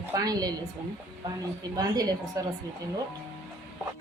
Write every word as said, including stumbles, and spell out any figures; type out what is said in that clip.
પાણી લઈ લેશું અને પાણીથી બાંધી લેશું સરસ રીતે લોટ.